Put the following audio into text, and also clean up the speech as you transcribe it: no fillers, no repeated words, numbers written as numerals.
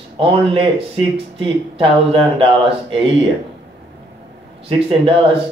Only $60,000 a year. $16.